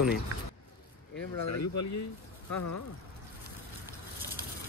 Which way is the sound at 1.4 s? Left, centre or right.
Left.